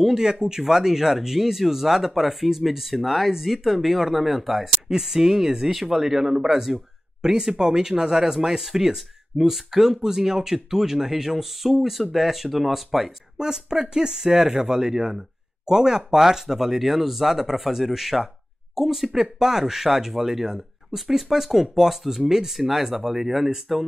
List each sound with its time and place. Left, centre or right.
0.1 s speech: right; by 4.6 s centre
4.8 s speech: centre
13.4 s speech: right
22.2 s speech: centre